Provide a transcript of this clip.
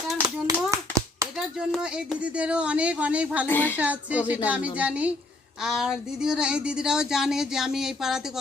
এটার জন্য এই দিদিদেরও অনেক অনেক ভালোবাসা আছে, সেটা আমি জানি। আর এই দিদিরাও জানে যে আমি এই পাড়াতে।